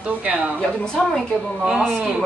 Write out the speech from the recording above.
とけん。いやでも寒いけどな、スキーも。